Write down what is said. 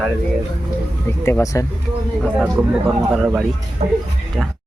দেখতে পাচ্ছেন গম্বু কর্মকারের বাড়ি এটা।